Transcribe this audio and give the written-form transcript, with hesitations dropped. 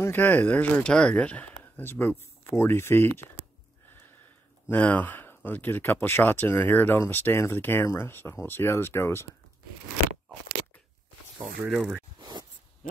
Okay, there's our target. That's about 40 feet. Now, let's get a couple of shots in here. I don't have a stand for the camera, so we'll see how this goes. Oh, fuck. Falls right over.